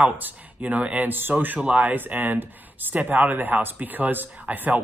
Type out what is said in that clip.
You know, and socialize and step out of the house because I felt